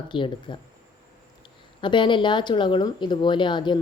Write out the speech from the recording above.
ആക്കിയെടുക്കുക. അപ്പോൾ ഞാൻ എല്ലാ ചുളകളും ഇതുപോലെ ആദ്യം.